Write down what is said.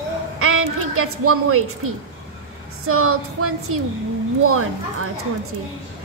And pink gets 1 more HP. So 21, 20.